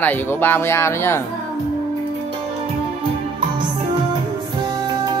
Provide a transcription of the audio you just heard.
Này chỉ có 30A thôi nhá.